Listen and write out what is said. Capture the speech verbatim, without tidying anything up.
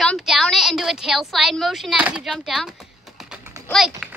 Jump down it and do a tail slide motion as you jump down. Like.